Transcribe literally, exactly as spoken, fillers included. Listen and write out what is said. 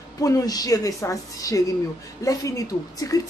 Pou nou jere sa, cheri m yo. Lè fini tou, ti.